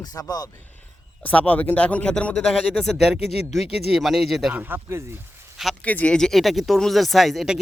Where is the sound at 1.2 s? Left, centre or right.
Left.